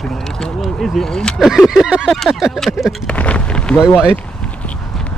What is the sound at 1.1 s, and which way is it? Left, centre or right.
Speech, centre.